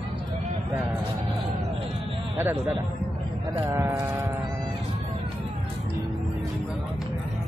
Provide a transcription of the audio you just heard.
Dadah. Dadah dulu, dadah. Dadah.